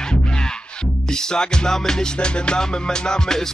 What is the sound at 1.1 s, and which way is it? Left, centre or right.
Music, centre.